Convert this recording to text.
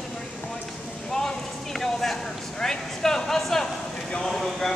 Where you want your balls, you just need to know all that first, all right? Let's go, hustle. If y'all want to go grab.